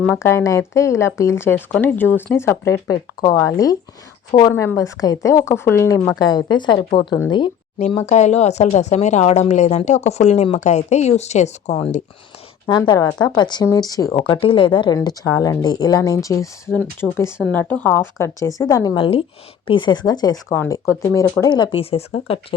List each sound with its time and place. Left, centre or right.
0.0 s a woman's voice: centre
16.6 s speech: centre
17.0 s a woman's voice: centre